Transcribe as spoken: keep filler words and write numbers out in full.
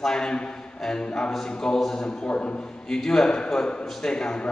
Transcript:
Planning and obviously goals is important. You do have to put your stake on the ground.